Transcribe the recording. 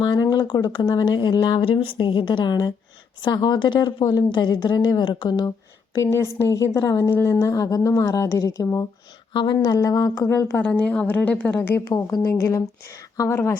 സമ്മാനങ്ങൾ കൊടുക്കുന്നവന് എല്ലാവരും സ്നേഹിതരാണ്. സഹോദരർ പോലും ദരിദ്രനെ വെറുക്കുന്നു. പിന്നെ സ്നേഹിതർ അവനിൽ നിന്ന് അകന്നുമാറാതിരിക്കുമോ? അവൻ നല്ല വാക്കുകൾ പറഞ്ഞ് അവരുടെ പിറകെ പോകുന്നെങ്കിലും അവർ.